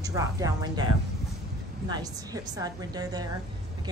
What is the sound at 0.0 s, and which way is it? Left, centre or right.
Speech, centre.